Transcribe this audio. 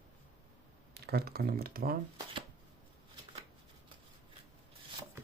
Картка номер 2.